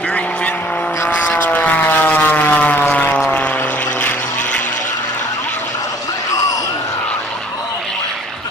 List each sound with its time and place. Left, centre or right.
1.4 s vehicle: left